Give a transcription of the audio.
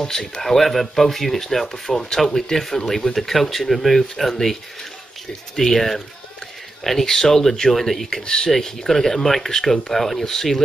However, both units now perform totally differently with the coating removed and the any solder join that you can see. You've got to get a microscope out and you'll see